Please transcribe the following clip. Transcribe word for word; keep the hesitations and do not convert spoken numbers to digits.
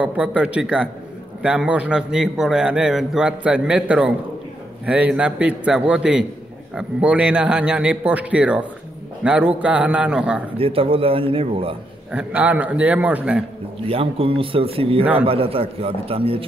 Potočika, tam možno z nich bolo, ja neviem, dvadsať metrov, hej, napiť sa vody. Boli naháňaní po štyroch, na rukách a na nohách. Kde tá voda ani nebola. Áno, je možné. Jamku musel si vyhrábať no. A tak, aby tam niečo.